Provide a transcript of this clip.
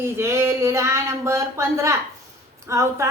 जय. लीळा number 15. अवतार.